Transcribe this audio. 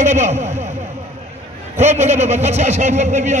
Raba ko mu raba ba ka ci a sha ruwan ɗabi'a.